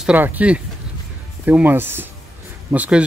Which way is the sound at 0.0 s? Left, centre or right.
Centre.